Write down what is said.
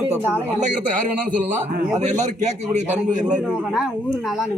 நல்ல கருத்தை யார் வேணாலும் சொல்லலாம். அதை எல்லாரும் கேட்கக்கூடிய தன்மை எல்லாருக்கும். ஊர் நல்லா.